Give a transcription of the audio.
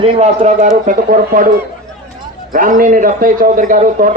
శ్రీనివాసరావు గారు పెద్దకూరపాడు, రామినేని రత్తయ్య చౌదరి గారు తోట.